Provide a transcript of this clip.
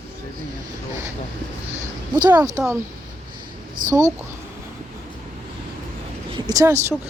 Serin ya, soğukta. Bu taraftan soğuk. İçerisi çok.